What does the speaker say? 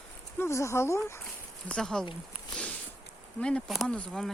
Ну, взагалом, ми непогано з вами.